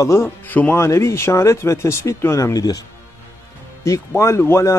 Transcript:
Şu manevi işaret ve tespit de önemlidir. İkbal ve la.